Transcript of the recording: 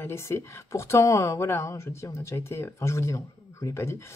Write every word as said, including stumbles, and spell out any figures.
Laissé. Pourtant, euh, voilà, hein, je dis, on a déjà été... Enfin, je vous dis non, je vous l'ai pas dit.